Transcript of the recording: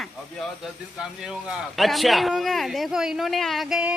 अभी और 10 दिन काम नहीं होगा। अच्छा। काम नहीं होगा। देखो, इन्होंने आ गए।